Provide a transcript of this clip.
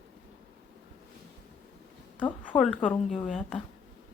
तो फोल्ड करून घेऊया आता.